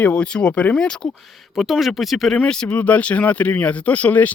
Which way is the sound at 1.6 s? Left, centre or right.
Centre.